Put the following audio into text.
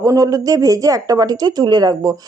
লবণ হলুদ দিয়ে ভেজে একটা বাটিতে তুলে রাখবো।